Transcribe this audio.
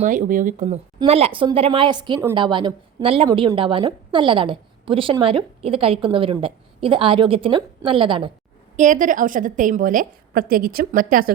ഉപയോഗിക്കുന്നു. നല്ല സുന്ദരമായ സ്കിൻ ഉണ്ടാവാനും നല്ല മുടി ഉണ്ടാവാനും നല്ലതാണ്. പുരുഷന്മാരും ഇത് കഴിക്കുന്നവരുണ്ട്. ഇത് ആരോഗ്യത്തിനും നല്ലതാണ്. ഏതൊരു ഔഷധത്തെയും പോലെ പ്രത്യേകിച്ചും മറ്റ്.